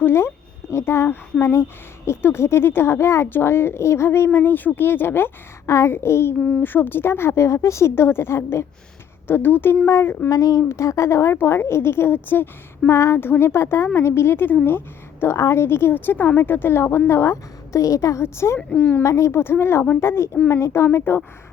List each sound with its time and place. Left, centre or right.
0.0 s speech: left
5.6 s speech: left
10.2 s speech: left
12.9 s speech: left
15.2 s a woman's voice: left
18.7 s speech: left
19.0 s speech: left